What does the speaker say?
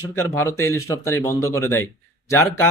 সরকার ভারতে ইলিশ রপ্তানি বন্ধ করে দেয়, যার